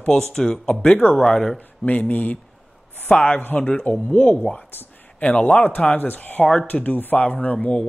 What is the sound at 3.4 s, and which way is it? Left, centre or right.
Speech, left.